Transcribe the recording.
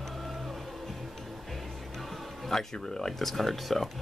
I actually really like this card, so.